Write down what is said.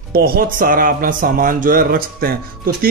बहुत सारा अपना सामान जो है रख सकते हैं। तो